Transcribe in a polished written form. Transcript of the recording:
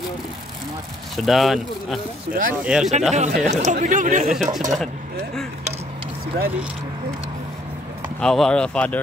Sudan. Air Sudan. Air Sudan. Our father.